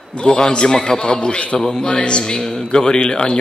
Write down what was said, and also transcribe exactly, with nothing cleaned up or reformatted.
Гауранги Махапрабху, чтобы мы говорили о нем.